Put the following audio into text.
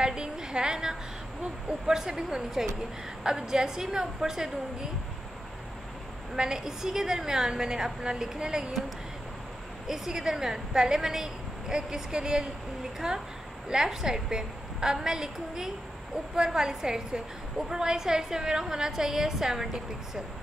Padding है ना, वो ऊपर से भी होनी चाहिए। अब जैसे ही मैं ऊपर से दूंगी, मैंने इसी के दरमियान मैंने अपना लिखने लगी हूँ, इसी के दरमियान पहले मैंने किसके लिए लिखा, लेफ़्ट साइड पे, अब मैं लिखूँगी ऊपर वाली साइड से। ऊपर वाली साइड से मेरा होना चाहिए 70 पिक्सल।